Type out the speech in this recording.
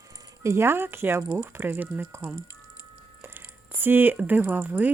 Як я був провідником. Ці дивовижні.